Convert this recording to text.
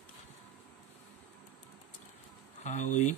How we.